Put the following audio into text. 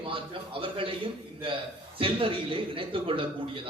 மாற்றம் அவர்களையும் இந்த செல்நெறியிலே இணைத்துக் கொள்ளக்கூடியதாக.